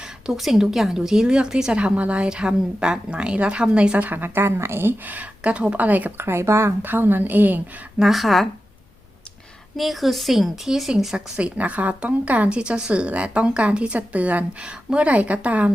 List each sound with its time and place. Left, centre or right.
0.0 s a woman's voice: centre; by 6.1 s right
6.1 s speech: right
6.8 s a woman's voice: right
7.9 s a woman's voice: centre
9.7 s a woman's voice: centre
11.3 s speech: right